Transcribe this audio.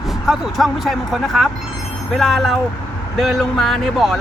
เข้าสู่ช่องวิชัยมงคลนะครับ เวลาเราเดินลงมาในบ่อ